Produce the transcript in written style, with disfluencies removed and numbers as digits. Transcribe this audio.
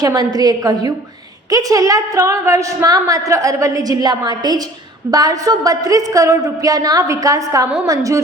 મુખ્યમંત્રીએ કહ્યું કે છેલ્લા 3 વર્ષમાં માત્ર અરવલ્લી જિલ્લા માટે જ 1232 કરોડ રૂપિયાના વિકાસ કામો મંજૂર.